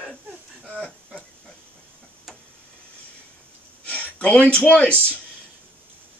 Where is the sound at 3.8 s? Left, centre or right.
Left.